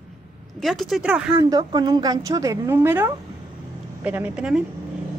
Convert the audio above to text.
Yo aquí estoy trabajando con un gancho del número, espérame, espérame.